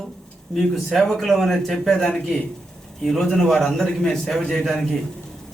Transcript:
మీకు సేవకులు అనేది చెప్పేదానికి ఈ రోజున వారందరికీ మేము సేవ చేయడానికి.